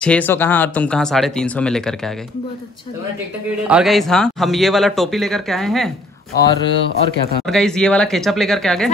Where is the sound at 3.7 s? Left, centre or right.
Centre.